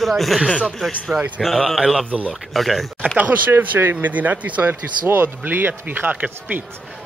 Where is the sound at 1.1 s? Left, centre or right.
Right.